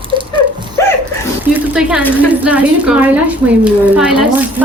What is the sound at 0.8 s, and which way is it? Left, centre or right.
Dog, centre.